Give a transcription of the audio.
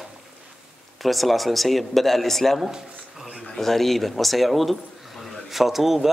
Profeet sallallahu alaihi wasallam säger: Bada al-islamu ghariban wa sayaudu fatuba.